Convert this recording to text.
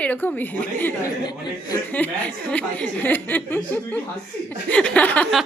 এরকমই। তুই কি হাসছিস?